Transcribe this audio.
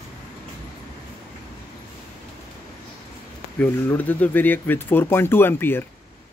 We have loaded the Variac with 4.2 ampere.